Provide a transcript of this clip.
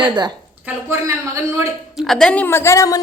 ಅದ. ಕಲ್ಕೋರಿ ನನ್ನ ಮಗನ್ ನೋಡಿ. ಅದ ನಿಮ್ಮ ಮಗನ.